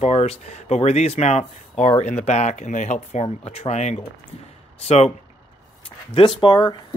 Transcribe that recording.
Bars, but where these mount are in the back and they help form a triangle. So this bar